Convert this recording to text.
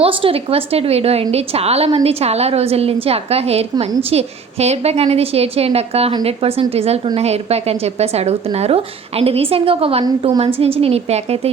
Most requested video అండి. చాలామంది చాలా రోజుల నుంచి అక్క హెయిర్కి మంచి హెయిర్ ప్యాక్ అనేది షేర్ చేయండి అక్క, 100% రిజల్ట్ ఉన్న హెయిర్ ప్యాక్ అని చెప్పేసి అడుగుతున్నారు. అండ్ రీసెంట్గా ఒక 1-2 మంత్స్ నుంచి నేను ఈ ప్యాక్ అయితే